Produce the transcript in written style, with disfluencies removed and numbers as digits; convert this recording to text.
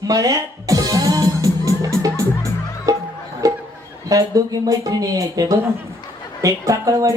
मळ्यात. ह्या दोघी मैत्रिणी यायच्या बरं, एक टाकळवाडी.